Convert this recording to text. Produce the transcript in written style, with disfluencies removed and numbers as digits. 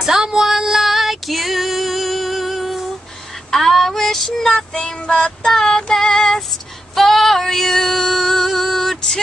Someone like you. I wish nothing but the best for you.